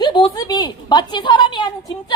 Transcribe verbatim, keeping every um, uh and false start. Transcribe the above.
그 모습이 마치 사람이 아닌 짐짝.